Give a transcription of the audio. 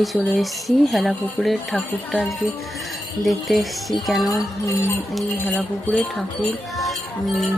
চলে এসেছি হেলাপুকুরের ঠাকুরটা আজকে দেখতে এসেছি। কেন এই হেলাপুকুরের ঠাকুর।